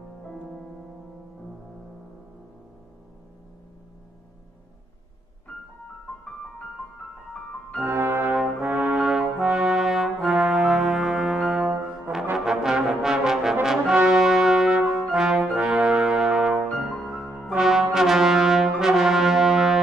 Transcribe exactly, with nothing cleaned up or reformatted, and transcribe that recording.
(no speech)